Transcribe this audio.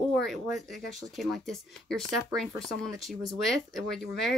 Or it actually came like this. You're separating for someone that you was with, whether you were married.